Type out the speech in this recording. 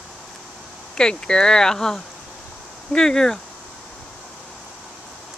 Good girl. Good girl.